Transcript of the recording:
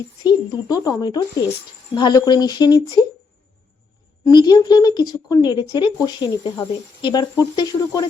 দিচ্ছি দুটো টমেটোর পেস্ট। ভালো করে মিশিয়ে নিচ্ছি। মিডিয়াম ফ্লেমে কিছুক্ষণ নেড়ে চেড়ে কষিয়ে নিতে হবে। এবার ফুটতে শুরু করে।